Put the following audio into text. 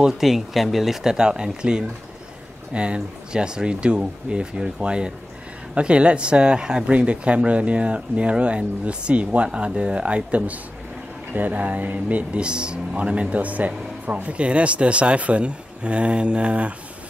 Whole thing can be lifted out and clean and just redo if you require. Okay, let's I bring the camera nearer and we'll see what are the items that I made this ornamental set from. Okay, that's the siphon, and